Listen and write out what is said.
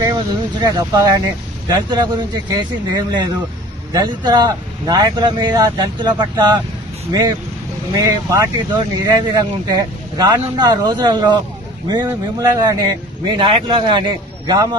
చూపించడే తప్ప కానీ దళితుల గురించి చేసింది ఏం లేదు. దళితుల నాయకుల మీద, దళితుల పట్ల మీ పార్టీ ధోరణి ఇదే విధంగా ఉంటే రానున్న రోజులలో మిమ్మల్ని కానీ మీ నాయకులు కానీ గ్రామ.